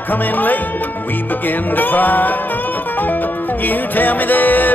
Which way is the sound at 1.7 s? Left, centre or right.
Left.